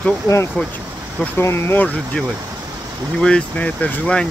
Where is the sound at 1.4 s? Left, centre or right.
Left.